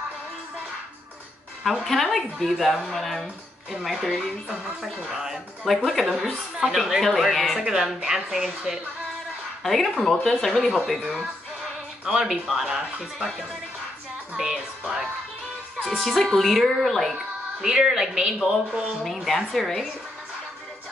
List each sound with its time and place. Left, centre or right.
1.6 s a woman's voice: centre
7.6 s a man's voice: centre
9.6 s a woman's voice: centre
12.0 s a man's voice: centre
15.8 s a woman's voice: centre
17.6 s a man's voice: centre
19.2 s a woman's voice: centre